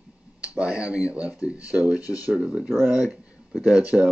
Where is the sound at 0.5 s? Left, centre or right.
Right.